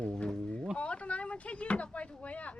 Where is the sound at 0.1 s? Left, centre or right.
Centre.